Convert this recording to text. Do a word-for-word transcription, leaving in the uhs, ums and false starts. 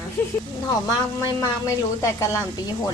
หอมมากไม่มากไม่รู้แต่กะหล่ำปีโหด